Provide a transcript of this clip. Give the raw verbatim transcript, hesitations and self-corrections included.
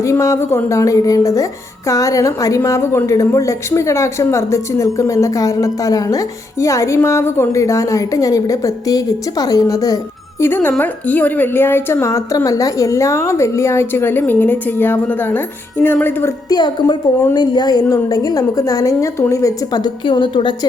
അരിമാവ് കൊണ്ടാണ് ഇടേണ്ടത്. കാരണം അരിമാവ് കൊണ്ടിടുമ്പോൾ ലക്ഷ്മി കടാക്ഷം വർദ്ധിച്ചു നിൽക്കുമെന്ന കാരണത്താലാണ് ഈ അരിമാവ് കൊണ്ടിടാനായിട്ട് ഞാനിവിടെ പ്രത്യേകിച്ച് പറയുന്നത്. ഇത് നമ്മൾ ഈ ഒരു വെള്ളിയാഴ്ച മാത്രമല്ല, എല്ലാ വെള്ളിയാഴ്ചകളിലും ഇങ്ങനെ ചെയ്യാവുന്നതാണ്. ഇനി നമ്മളിത് വൃത്തിയാക്കുമ്പോൾ പോണില്ല എന്നുണ്ടെങ്കിൽ നമുക്ക് നനഞ്ഞ തുണി വെച്ച് പതുക്കെ ഒന്ന് തുടച്ച്.